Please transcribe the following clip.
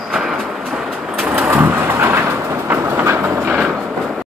(no speech)